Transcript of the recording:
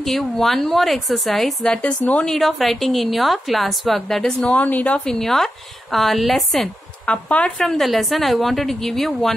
Give one more exercise that is no need of writing in your classwork, that is no need of in your lesson. Apart from the lesson, I wanted to give you one